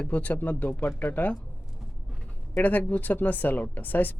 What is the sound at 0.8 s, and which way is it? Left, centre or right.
Speech, left.